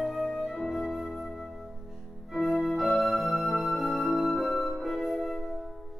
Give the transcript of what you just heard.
(no speech)